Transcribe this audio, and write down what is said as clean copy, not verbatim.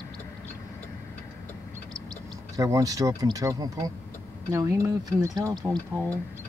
Is that one still up in the telephone pole? No, he moved from the telephone pole.